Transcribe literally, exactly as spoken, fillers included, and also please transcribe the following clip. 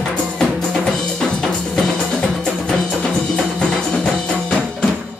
(no speech)